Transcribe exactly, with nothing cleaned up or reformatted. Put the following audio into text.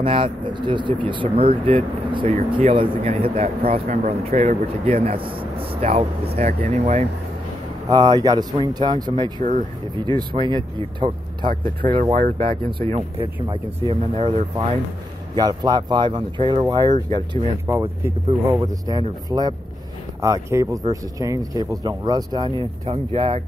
On that, that's just if you submerged it, so your keel isn't gonna hit that cross member on the trailer, which again, that's stout as heck anyway. Uh, you got a swing tongue, so make sure if you do swing it, you tuck the trailer wires back in so you don't pinch them. I can see them in there, they're fine. You got a flat five on the trailer wires. You got a two inch ball with a peekaboo hole with a standard flip. Uh, cables versus chains. Cables don't rust on you. Tongue jack.